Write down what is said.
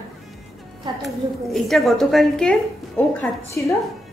এইটা গতকালকে ও খাচ্ছিল।